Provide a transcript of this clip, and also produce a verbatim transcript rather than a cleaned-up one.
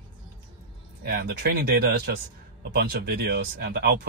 And the training data is just a bunch of videos, and the output.